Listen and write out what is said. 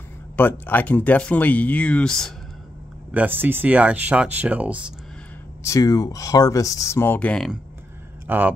But I can definitely use the CCI Shotshells to harvest small game.